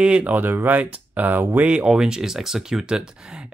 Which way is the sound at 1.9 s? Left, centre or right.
Centre.